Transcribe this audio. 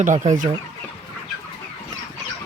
टाकायचं आहे.